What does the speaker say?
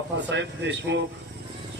Bappasaheb Deshmukh.